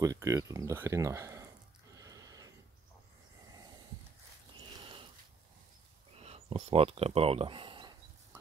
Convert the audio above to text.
Сколько ее тут до хрена. Ну, сладкая, правда.